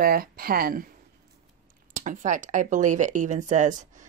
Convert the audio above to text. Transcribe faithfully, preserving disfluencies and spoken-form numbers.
Pen. In fact, I believe it even says